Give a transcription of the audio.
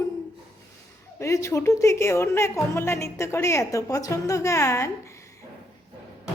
ওই ছোট থেকে ওর না কমলা নৃত্য করে এত পছন্দ গান।